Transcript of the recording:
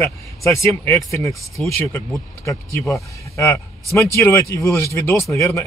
Совсем экстренных случаев, как будто, как типа смонтировать и выложить видос, наверное,